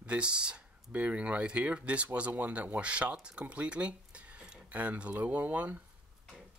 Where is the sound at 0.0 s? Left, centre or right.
Right.